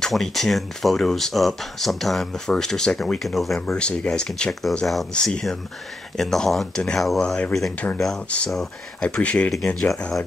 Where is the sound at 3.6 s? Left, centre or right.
Centre.